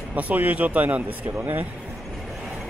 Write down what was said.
まあ、そういう状態なんですけどね。